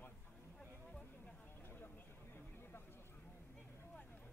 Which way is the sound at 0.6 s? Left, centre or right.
Centre.